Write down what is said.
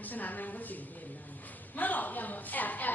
ชนะมันก็ฉิงเองได้ ไม่หรอกอย่างแอบแอบ